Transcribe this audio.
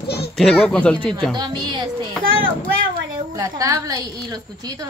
¿Tiene huevo con salchicha? Me mandó a mí, Solo huevo le gusta. La tabla y los cuchillitos.